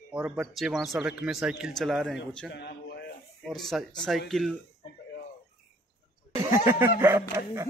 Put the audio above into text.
और बच्चे वहाँ सड़क में साइकिल चला रहे हैं कुछ, और साइकिल।